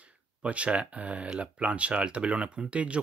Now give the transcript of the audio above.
Poi c'è la plancia, il tabellone punteggio.